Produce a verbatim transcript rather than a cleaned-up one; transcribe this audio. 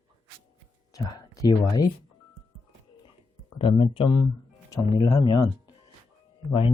자, dy. 그러면 좀 정리를 하면.